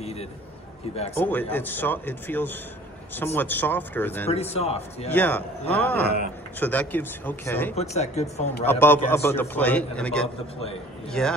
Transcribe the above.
Beaded Pebax. Oh, it feels somewhat softer than. It's pretty soft. Yeah. Yeah. Ah. So that gives, okay. So it puts that good foam right above the plate, and again above the plate. Yeah.